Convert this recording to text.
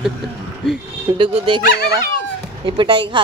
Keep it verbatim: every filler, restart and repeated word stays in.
डुगू देखिए जरा, ये पिटाई खा।